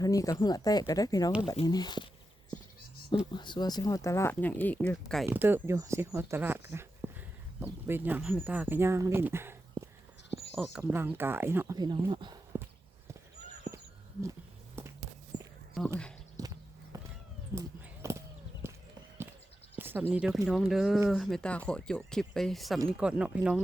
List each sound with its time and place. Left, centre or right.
0.0 s speech: centre
3.3 s speech: centre
15.3 s walk: centre
16.4 s clip-clop: centre
16.9 s cat: centre
18.6 s walk: centre
19.7 s speech: centre